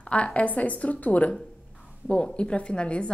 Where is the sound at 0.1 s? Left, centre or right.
Left.